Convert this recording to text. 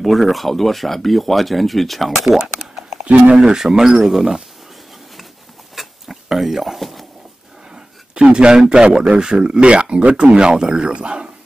不是好多傻逼花钱去抢货。今天是什么日子呢？哎呦，今天在我这是两个重要的日子。